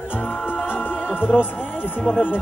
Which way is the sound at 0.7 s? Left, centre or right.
Left.